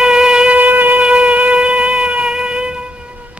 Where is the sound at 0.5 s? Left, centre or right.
Right.